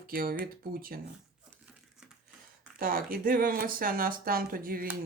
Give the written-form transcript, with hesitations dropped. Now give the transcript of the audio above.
Від Путіна. Так, і дивимося на стан тоді війни.